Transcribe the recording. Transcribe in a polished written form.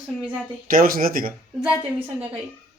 मी जाते. ट्रॅव्हल्सने जाते का? जाते मी संध्याकाळी.